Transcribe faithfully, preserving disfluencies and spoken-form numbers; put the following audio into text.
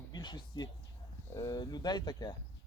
В більшості е, людей таке.